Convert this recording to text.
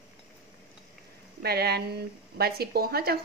บัดสิปรุง เฮาจั่งค